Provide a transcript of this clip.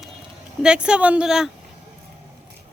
দেখছো বন্ধুরা?